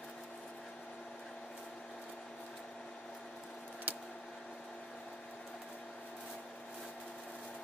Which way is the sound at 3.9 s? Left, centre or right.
Right.